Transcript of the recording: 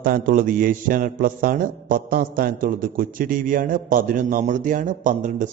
സ്ഥാനത്തുള്ളത് Asianet plus ആണ്. 10-ാം സ്ഥാനത്തുള്ളത് കൊച്ചു TV ആണ്. 11 അമൃതയാണ്. 12.